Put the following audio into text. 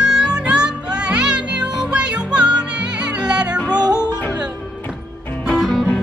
On up any way you want it, let it roll.